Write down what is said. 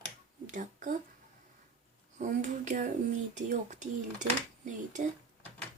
Bir dakika. Hamburger miydi? Yok, değildi. Neydi?